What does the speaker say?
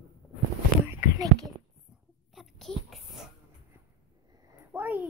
We're gonna get cupcakes. What are you